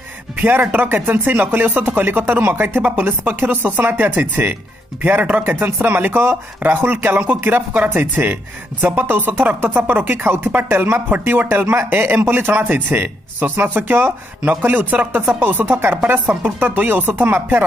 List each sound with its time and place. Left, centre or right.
0.4 s speech: right
2.8 s speech: right
7.7 s speech: right
11.1 s speech: right
12.3 s speech: right
14.6 s speech: right